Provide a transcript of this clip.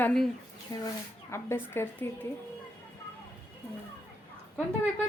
चालू आहे. हे बघा, अभ्यास करते ती. कोणता पेपर?